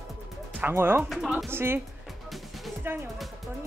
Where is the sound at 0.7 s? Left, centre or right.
Right.